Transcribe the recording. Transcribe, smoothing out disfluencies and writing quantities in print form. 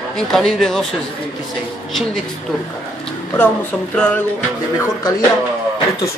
En calibre 12.76, Yildiz turca. Ahora vamos a mostrar algo de mejor calidad. Esto es